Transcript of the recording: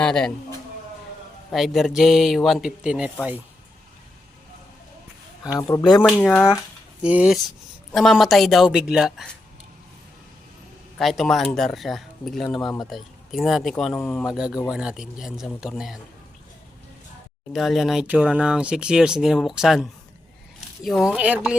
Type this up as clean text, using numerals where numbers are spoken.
Natin. Raider J115 FI. Ang problema niya is namamatay daw bigla. Kahit umaandar siya, biglang namamatay. Tingnan natin kung anong magagawa natin dyan sa motor na yan. Medalya na itsura ng 6 years hindi nabubuksan. Yung air cleaner.